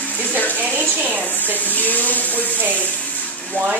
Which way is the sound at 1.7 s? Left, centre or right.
Left.